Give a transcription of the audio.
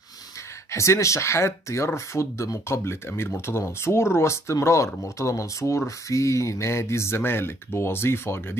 حسين الشحات يرفض مقابلة أمير مرتضى منصور واستمرار مرتضى منصور في نادي الزمالك بوظيفة جديدة.